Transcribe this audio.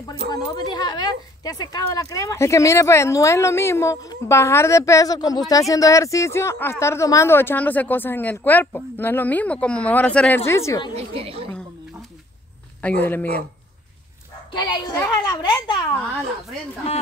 Porque cuando vos venís a ver, te ha secado la crema. Es que mire, pues, no es lo mismo bajar de peso como usted haciendo ejercicio a estar tomando o echándose cosas en el cuerpo. No es lo mismo, como mejor hacer ejercicio. Ayúdele, Miguel. Que le ayudes a la Brenda. Ah, la Brenda.